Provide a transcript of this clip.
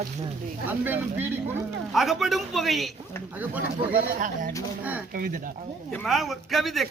அன்பெனும் பீடிக்குள் அகப்படும் புகையை. அகப்படும் புகையை. ஏம்மா, ஒரு கவிதை.